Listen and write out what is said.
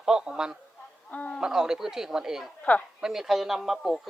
พาะของมัน มันออกในพื้นที่ของมันเอง ค่ะ ไม่มีใครนำมาปลูก